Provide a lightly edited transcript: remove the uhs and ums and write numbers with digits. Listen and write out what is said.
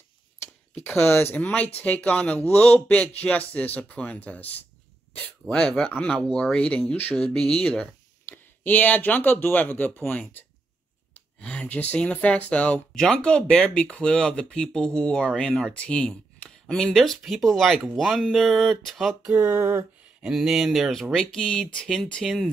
Because it might take on a little bit Justice Apprentice. Whatever, I'm not worried, and you should be either. Yeah, Junko do have a good point. I'm just seeing the facts, though. Junko better be clear of the people who are in our team. I mean, there's people like Wonder, Tucker, and then there's Ricky, Tintin,